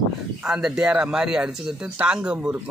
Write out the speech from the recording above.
அந்த டேரா மாதிரி அடிச்சுக்கிட்டு தாங்கம்பு இருக்கும்.